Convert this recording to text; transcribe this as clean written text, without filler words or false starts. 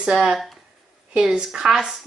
His costume.